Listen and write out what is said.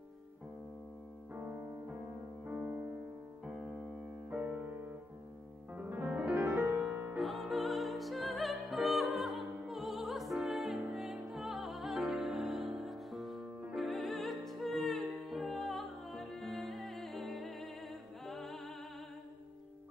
Al başımdan bu sevdayı götür yâre ver.